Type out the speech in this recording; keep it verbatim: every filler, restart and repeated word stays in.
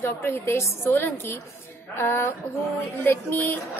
Doctor Hitesh Solanki, uh, who let me.